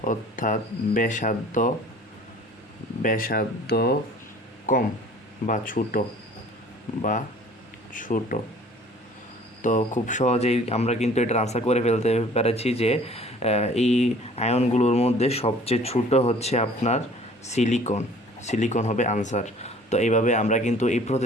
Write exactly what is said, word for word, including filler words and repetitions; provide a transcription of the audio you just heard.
অর্থাৎ ব্যাসার্ধ ব্যাসার্ধ কম বা ছোট বা ছোট। তো খুব সহজেই আমরা কিন্তু এটার আনসার করে ফেলতে পেরেছি যে এই আয়নগুলোর মধ্যে সবচেয়ে ছোট হচ্ছে আপনার সিলিকন, সিলিকন হবে আনসার। তো এইভাবে আমরা কিন্তু এই।